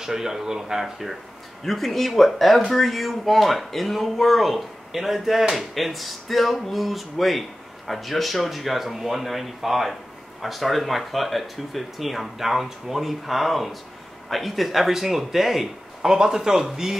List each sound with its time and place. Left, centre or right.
0.0 s speech: centre